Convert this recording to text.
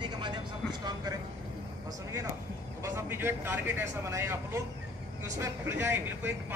के माध्यम से हम कुछ काम करें। बस समझिए ना, तो बस अपनी जो है टारगेट ऐसा बनाए आप लोग कि उसमें भिड़ जाए बिल्कुल एक।